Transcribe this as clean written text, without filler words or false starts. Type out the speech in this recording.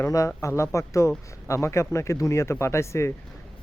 কেননা আল্লাহ পাক তো আমাকে আপনাকে দুনিয়াতে পাঠাইছে।